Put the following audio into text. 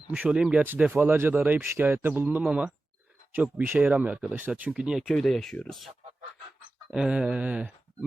Olayım. Gerçi defalarca da arayıp şikayette bulundum ama çok bir işe yaramıyor arkadaşlar. Çünkü niye? Köyde yaşıyoruz.